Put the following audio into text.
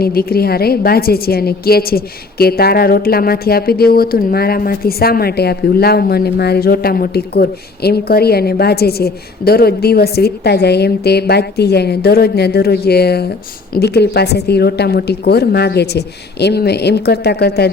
દીકરી હારે બાજે છે અને કહે છે કે તારા રોટલામાંથી આપી દેવું હતું ને મારામાંથી શા માટે આપ્યું? લાવ મને મારી રોટા મોટી કોર. એમ કરી અને બાજે છે. દરરોજ દિવસ વીતતા જાય એમ તે બાજતી જાય ને દરરોજને દરરોજ દીકરી પાસેથી રોટા મોટી કોર માગે છે. એમ એમ કરતાં કરતાં.